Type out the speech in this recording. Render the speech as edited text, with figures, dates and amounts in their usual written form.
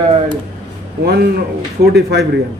145 Riyal.